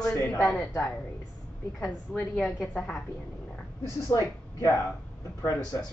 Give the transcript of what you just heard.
Lizzie Bennet Diaries, because Lydia gets a happy ending there. This is like, yeah, the predecessor.